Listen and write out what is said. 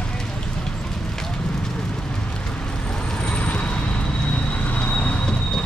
(no speech)